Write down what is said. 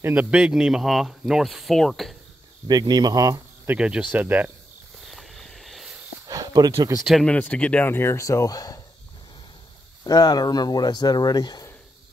In the Big Nemaha, North Fork Big Nemaha. I think I just said that. But it took us 10 minutes to get down here, so I don't remember what I said already.